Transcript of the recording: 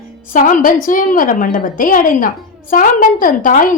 சாம்பன் சுயம்வர மண்டபத்தை அடைந்தான். சாம்பன் தன் தாயின்